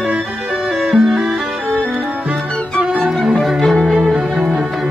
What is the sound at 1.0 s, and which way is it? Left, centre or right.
Music, centre.